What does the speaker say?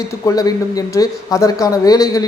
கொள்ள வேண்டும் என்று அதற்கான வேலைகளில்.